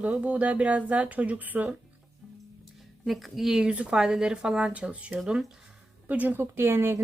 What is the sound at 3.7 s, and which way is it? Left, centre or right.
Speech, centre.